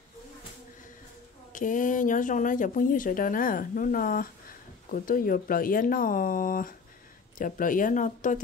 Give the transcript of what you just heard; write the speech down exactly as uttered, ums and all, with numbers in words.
Ok, nhớ trong nó cho phong như sợi đâu nè, nó nó của tôi vừa plợ yên nó cho plợ yên nó tôi.